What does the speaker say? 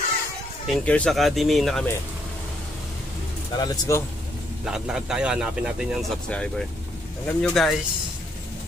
Thinkers Academy na kami. Tara, let's go. Lakad-lakad tayo, hanapin natin yung subscriber. Alam nyo guys,